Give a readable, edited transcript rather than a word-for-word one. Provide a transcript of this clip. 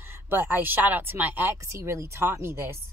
But I shout out to my ex. He really taught me this.